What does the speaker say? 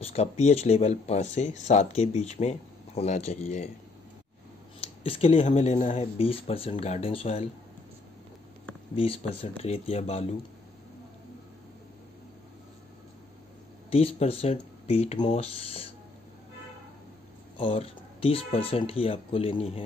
उसका pH level 5 से 7 के बीच में होना चाहिए। इसके लिए हमें लेना है 20% गार्डन सॉइल, 20% रेत या बालू, 30% पीट मॉस और 30% ही आपको लेनी है।